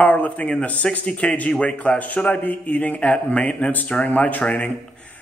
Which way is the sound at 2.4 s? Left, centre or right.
Left.